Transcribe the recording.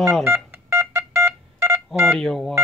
Louder, audio.